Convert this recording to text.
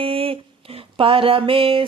పరమే.